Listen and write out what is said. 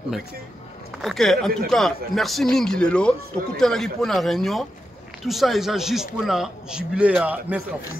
Ok, en tout cas, merci mingi. Lelo tokutanaki mpona réunion, tout ça eza juste mpona jubilé ya maître.